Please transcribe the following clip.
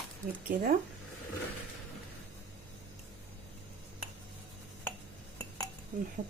كده ونحط.